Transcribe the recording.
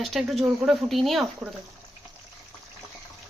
গ্যাসটা একটু জোর করে ফুটিয়ে নিয়ে অফ করে দেবো।